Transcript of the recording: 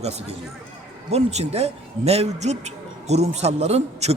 Geliyor. Bunun için de mevcut kurumsalların